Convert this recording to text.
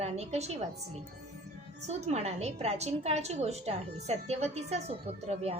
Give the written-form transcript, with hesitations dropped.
कशी वाचली? सूत म्हणाले, प्राचीन काळची गोष्ट आहे. सत्यवतीचा सुपुत्र व्यास.